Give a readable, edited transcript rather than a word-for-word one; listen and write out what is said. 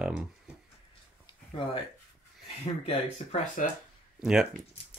Right, here we go. Suppressor. Yep.